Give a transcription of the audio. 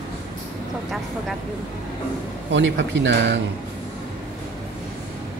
โฟกัสโฟกัสอยู่ โอ้นี่พระพี่นาง